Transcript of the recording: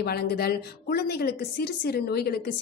வழங்குதல், குழந்தைகளுக்கு சிறு சிறு நோய்களுக்கு.